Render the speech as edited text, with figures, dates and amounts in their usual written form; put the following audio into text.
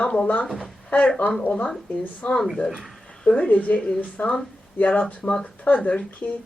Olan, her an olan insandır. Öylece insan yaratmaktadır ki.